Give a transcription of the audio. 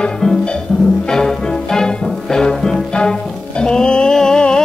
(no speech)